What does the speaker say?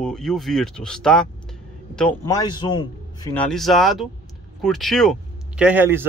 E o Virtus, tá? Então, mais um finalizado. Curtiu? Quer realizar?